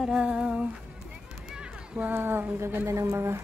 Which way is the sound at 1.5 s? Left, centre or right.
Centre.